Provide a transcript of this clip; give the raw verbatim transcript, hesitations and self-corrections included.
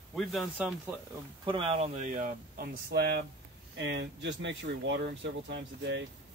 We've done some, put them out on the, uh, on the slab, and just make sure we water them several times a day.